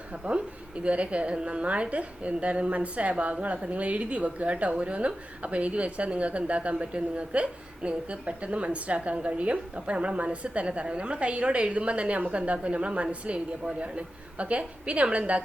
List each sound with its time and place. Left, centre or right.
0.9 s a woman's voice: right